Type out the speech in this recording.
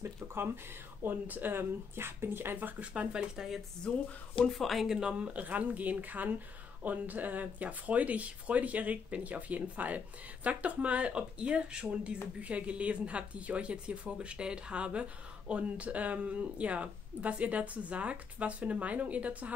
Mitbekommen. Und ja, bin ich einfach gespannt, weil ich da jetzt so unvoreingenommen rangehen kann. Und ja, freudig, freudig erregt bin ich auf jeden Fall. Sagt doch mal, ob ihr schon diese Bücher gelesen habt, die ich euch jetzt hier vorgestellt habe. Und ja, was ihr dazu sagt, was für eine Meinung ihr dazu habt.